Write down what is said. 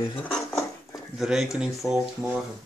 De rekening volgt morgen.